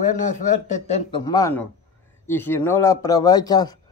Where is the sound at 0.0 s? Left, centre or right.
Left.